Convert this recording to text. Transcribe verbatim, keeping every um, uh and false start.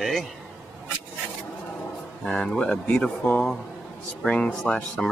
Okay. And what a beautiful spring slash summer.